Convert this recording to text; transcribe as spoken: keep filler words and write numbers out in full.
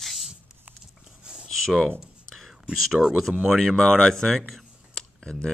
So we start with a money amount, I think, and then.